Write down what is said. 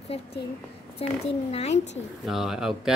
15, 17, 19. Rồi, ok.